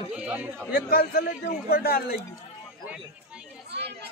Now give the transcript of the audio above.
ये कल से लेके ऊपर डाल रही।